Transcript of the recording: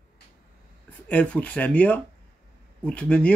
في 1908.